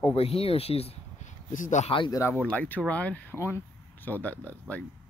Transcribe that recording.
Over here, this is the height that I would like to ride on. So that's like